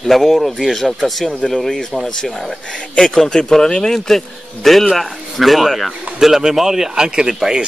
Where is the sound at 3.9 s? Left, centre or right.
Centre.